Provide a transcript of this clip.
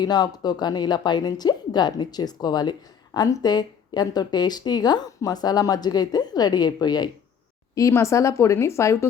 ఆకుతో కానీ ఇలా పైనుంచి గార్నిష్ చేసుకోవాలి. అంతే, ఎంతో టేస్టీగా మసాలా మజ్జిగ అయితే రెడీ అయిపోయాయి. ఈ మసాలా పొడిని 5 to